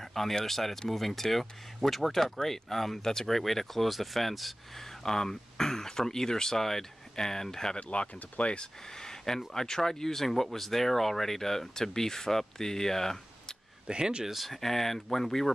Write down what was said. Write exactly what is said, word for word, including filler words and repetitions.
On the other side, it's moving too, which worked out great. Um, that's a great way to close the fence um, from either side and have it lock into place. And I tried using what was there already to, to beef up the, uh, the hinges, and when we were